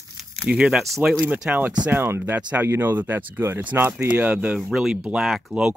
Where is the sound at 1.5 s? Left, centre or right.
Right.